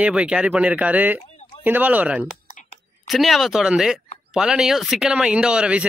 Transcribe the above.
போய் கேரி பண்ணியிருக்காரு. இந்த பால் ஒரு ரன். சின்னையாவை தொடர்ந்து பழனியும் சிக்கனமாக இந்த ஓவரை வீசி.